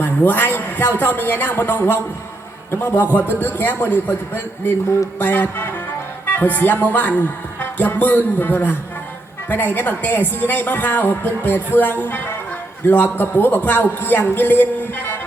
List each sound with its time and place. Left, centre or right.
0.0 s a woman's voice: left
5.2 s a woman's voice: left